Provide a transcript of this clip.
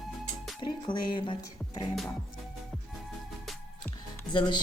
Приклеювати треба.